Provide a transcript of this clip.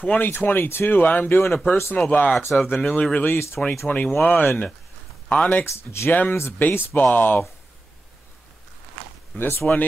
2022, I'm doing a personal box of the newly released 2021 Onyx Gems Baseball. This one